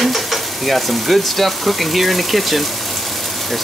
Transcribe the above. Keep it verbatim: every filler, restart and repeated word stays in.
We got some good stuff cooking here in the kitchen. There's